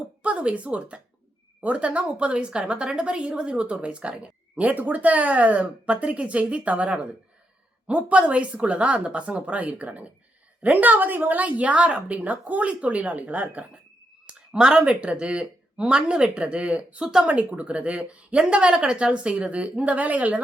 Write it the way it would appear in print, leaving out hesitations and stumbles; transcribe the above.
30 வயசு ஒருத்தன் தான் 30 வயசுக்காரன், மற்ற 2 பேரும் 20, 21 வயசுக்காரங்க. நேத்து கொடுத்த பத்திரிகை செய்தி தவறானது. 30 வயசுக்குள்ளதான் அந்த பசங்க பூரா இருக்கிறானுங்க. ரெண்டாவது, இவங்கெல்லாம் யார் அப்படின்னா கூலி தொழிலாளிகளா இருக்கிறாங்க. மரம் வெட்டுறது, மண்ணு வெட்டுறது, சுத்தம் பண்ணி கொடுக்கறது, எந்த வேலை கிடைச்சாலும் செய்யறது, இந்த வேலைகள்ல.